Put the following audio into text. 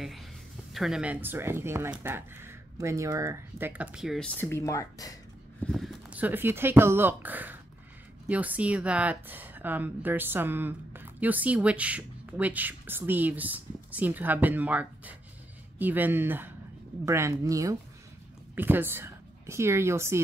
Tournaments or anything like that when your deck appears to be marked. So if you take a look, you'll see that there's some, you'll see which sleeves seem to have been marked, even brand new, because here you'll see.